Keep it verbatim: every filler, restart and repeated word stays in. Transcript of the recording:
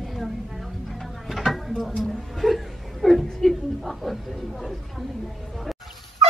For two dollars.